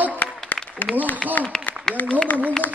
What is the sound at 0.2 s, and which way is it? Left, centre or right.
Applause, left.